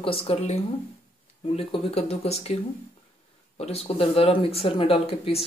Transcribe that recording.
कस कर ली हूँ, मूली को भी कद्दूकस की हूँ और इसको दरदरा मिक्सर में डाल के पीस।